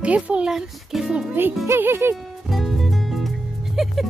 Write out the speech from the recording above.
Careful, Lance. Careful. Hey, hey, hey, hey.